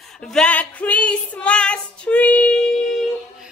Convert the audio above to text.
The Christmas tree.